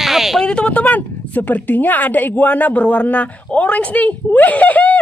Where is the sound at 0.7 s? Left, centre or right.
Left.